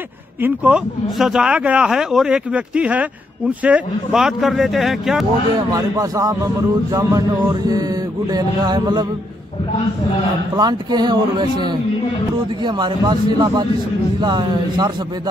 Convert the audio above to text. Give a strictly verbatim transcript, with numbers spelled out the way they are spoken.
इनको सजाया गया है और एक व्यक्ति है, उनसे बात कर लेते हैं। क्या पौधे हमारे पास आम, अमरूद, जामुन और ये गुड़हल का है, मतलब प्लांट के हैं और वैसे हैं। अमरूद की हमारे पास इलाहाबादी सफेदा, हिसार सफेदा।